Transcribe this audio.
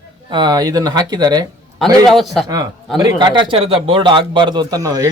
ಇದನ್ನು ಹಾಕಿದ್ದಾರೆ. ಅಂದ್ರು ರಾವತ್ ಸರ್. ಬರೀ ಕಾಟಾಚಾರದ ಬೋರ್ಡ್ ಆಗಬಾರ್ದು ಅಂತ ನಾವು.